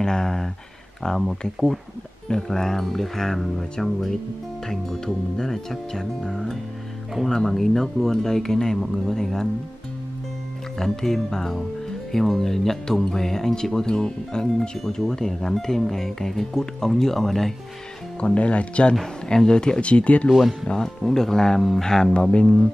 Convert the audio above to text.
Là một cái cút được làm, được hàn vào trong với thành của thùng rất là chắc chắn. Đó, cũng là bằng inox luôn. Đây, cái này mọi người có thể gắn thêm vào khi mọi người nhận thùng về, anh chị cô chú có thể gắn thêm cái cút ống nhựa vào đây. Còn đây là chân, em giới thiệu chi tiết luôn. Đó, cũng được làm hàn vào bên.